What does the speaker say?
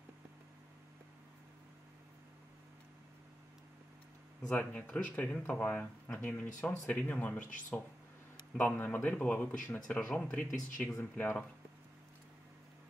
Задняя крышка винтовая, на ней нанесен серийный номер часов. Данная модель была выпущена тиражом 3000 экземпляров.